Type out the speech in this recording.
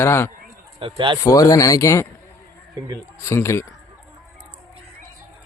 4 தான் நினைக்கேன். Single. Single.